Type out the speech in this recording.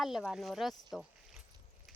હાલવાનો રસ્તો.